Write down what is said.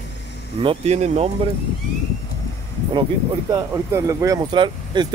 No tiene nombre. Bueno, ahorita les voy a mostrar este.